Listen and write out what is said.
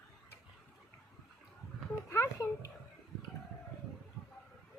What happened?